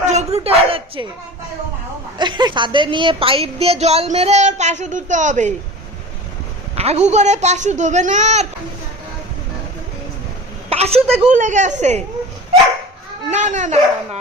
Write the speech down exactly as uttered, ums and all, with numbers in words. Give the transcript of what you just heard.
ঝগড়ুটে হয়ে যাচ্ছে। ছাদে নিয়ে পাইপ দিয়ে জল মেরে ওর পাশু ধুতে হবে। আগু করে পাশু ধোবে না, আর পাশুতে গুলে গেছে। না না না না না।